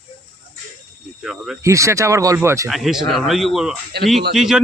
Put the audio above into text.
দিতে হবে। হিস্সা চাওয়ার গল্প আছে। হিসেবে কি কি জন্য।